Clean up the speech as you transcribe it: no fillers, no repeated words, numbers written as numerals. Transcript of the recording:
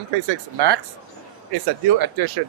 MK6 Max is a new addition.